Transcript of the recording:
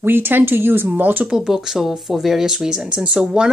We tend to use multiple books for various reasons. And so one